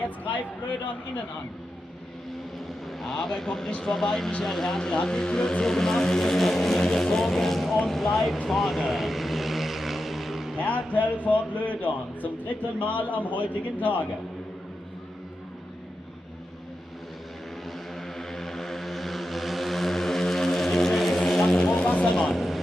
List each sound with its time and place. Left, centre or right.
0.0 s speech: left
3.0 s speech: centre
8.5 s vehicle: centre
10.6 s a man's voice: left
18.0 s vehicle: centre
21.6 s a sound: left
22.2 s vehicle: centre